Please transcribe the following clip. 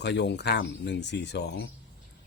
ขยงข้าม 142